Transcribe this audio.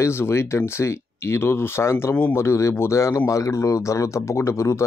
Wait and see. ఈరోజు సాయంత్రము మరియు రేపు ఉదయాన్నే మార్కెట్లో ధరలు తప్పకుండా పెరుగుతాయి.